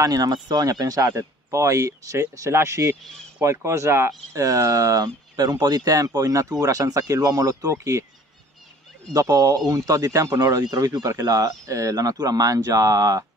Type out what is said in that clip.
In Amazzonia, pensate, poi se lasci qualcosa per un po' di tempo in natura senza che l'uomo lo tocchi, dopo un tot di tempo non lo ritrovi più, perché la natura mangia.